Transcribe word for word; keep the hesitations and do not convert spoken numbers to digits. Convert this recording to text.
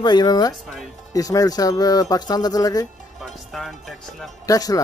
بھائی ایہناں دا؟ اسماعیل۔ اسماعیل صاحب، پاکستان دا تعلق ہے؟ پاکستان، ٹیکسلا۔ ٹیکسلا۔